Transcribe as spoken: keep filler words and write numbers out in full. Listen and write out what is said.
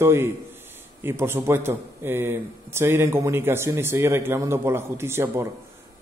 Y, y por supuesto, eh, seguir en comunicación y seguir reclamando por la justicia por,